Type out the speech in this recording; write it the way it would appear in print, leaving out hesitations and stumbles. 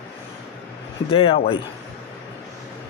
Daily.